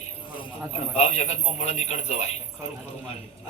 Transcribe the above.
પણ ભાવ જગતમાં મળે નીકળ જવાય. ખરું ખરું મારી.